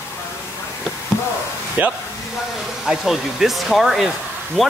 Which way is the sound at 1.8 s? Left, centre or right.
Right.